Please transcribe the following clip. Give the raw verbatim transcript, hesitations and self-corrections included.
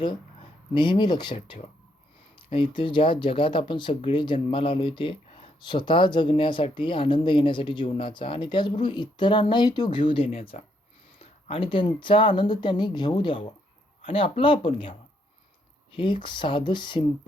नेहमी लक्षात ठेवा. इथे ज्या जगात आपण सगळे जन्माला आलो आहे ते स्वतः जगण्यासाठी, आनंद घेण्यासाठी जीवनाचा आणि त्याचबरोबर इतरांनाही तो घेऊ देण्याचा आणि त्यांचा आनंद त्यांनी घेऊ द्यावा आणि आपला आपण घ्यावा. हे एक साधं सिंपल.